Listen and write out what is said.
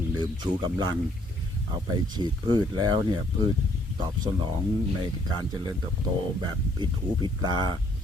ดื่มชูกำลัง เอาไปฉีดพืชแล้วเนี่ยพืชตอบสนองในการเจริญเติบโตแบบผิดหูผิดตา